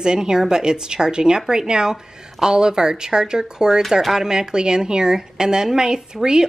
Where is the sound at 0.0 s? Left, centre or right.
Right.